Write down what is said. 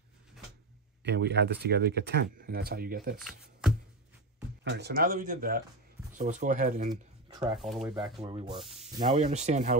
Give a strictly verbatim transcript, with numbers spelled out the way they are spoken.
And we add this together to get ten, and that's how you get this. All right, so now that we did that, so let's go ahead and track all the way back to where we were. Now we understand how